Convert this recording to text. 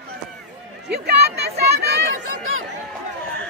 You got this, Evan!